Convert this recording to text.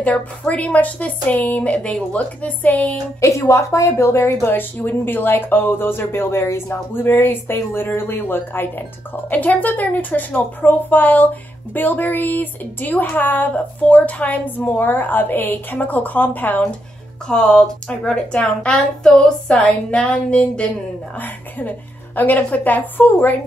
They're pretty much the same. They look the same. If you walked by a bilberry bush, you wouldn't be like, oh, those are bilberries, not blueberries. They literally look identical. In terms of their nutritional profile, bilberries do have 4 times more of a chemical compound called, I wrote it down, anthocyanidin. I'm gonna put that right in